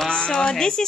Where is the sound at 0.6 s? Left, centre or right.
Left.